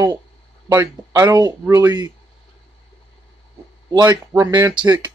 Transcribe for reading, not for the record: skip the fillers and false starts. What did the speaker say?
I don't really like romantic